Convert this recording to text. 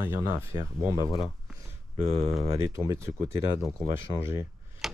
Il y en a à faire. Bon, ben voilà. Elle est tombée de ce côté-là, donc on va changer.